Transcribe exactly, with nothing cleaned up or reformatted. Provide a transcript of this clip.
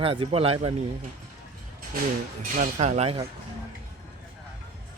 ค้าสิบ่หลายปานนี้ครับ นี่ร้านค้าหลายครับ